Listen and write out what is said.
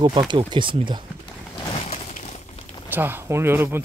그것밖에 없겠습니다. 자, 오늘 여러분.